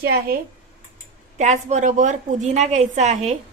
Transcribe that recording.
आहे. त्याचबरोबर पुदिना घ्यायचा आहे.